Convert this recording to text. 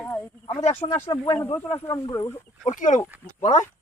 আমরা তো একসঙ্গে আসলাম, বুবাই এখন দৌড়ে চলে আসলাম কেমন করে? ওর কি হলো বলো?